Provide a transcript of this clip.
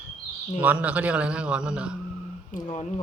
หงอนเหรอเขาเรียกอะไรนะหงอนมันเหรอ งอน